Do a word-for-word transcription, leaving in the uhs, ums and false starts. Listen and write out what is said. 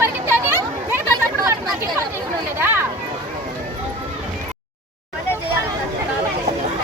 పరిగెత్తేది, మిగతా తప్పుడు వాడు మాకు ఇబ్బంది చేయకుండా ఉండేదా?